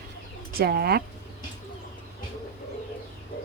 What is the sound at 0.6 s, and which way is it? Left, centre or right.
Speech, right.